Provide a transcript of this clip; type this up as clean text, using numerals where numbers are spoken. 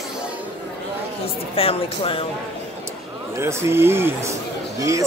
He's the family clown. Yes, he is. Yes.